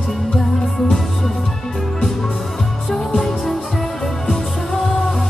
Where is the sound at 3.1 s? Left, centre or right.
Left.